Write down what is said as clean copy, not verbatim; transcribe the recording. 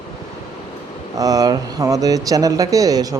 আর আমাদের চ্যানেলটাকে সবাই।